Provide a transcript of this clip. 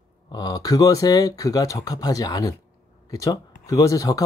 그것에 그가 적합하지 않은, 그쵸? 그것에 적합.